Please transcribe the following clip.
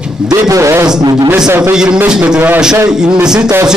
Depo arasındaki mesafe 25 metre aşağı inmesini tavsiye.